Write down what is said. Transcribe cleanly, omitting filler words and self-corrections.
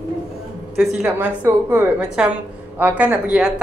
Tersilap masuk kot. Macam kan nak pergi atas.